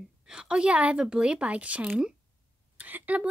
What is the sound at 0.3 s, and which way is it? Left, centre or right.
A child's voice, centre.